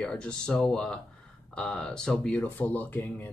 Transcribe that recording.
Are just so beautiful looking.